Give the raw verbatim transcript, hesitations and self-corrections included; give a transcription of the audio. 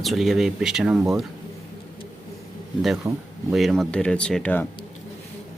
চলে যাবে পৃষ্ঠা নম্বর, দেখো বইয়ের মধ্যে রয়েছে এটা।